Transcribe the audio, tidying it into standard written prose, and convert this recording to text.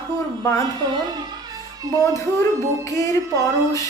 বাঁধন, বধূর বুকের পরশ।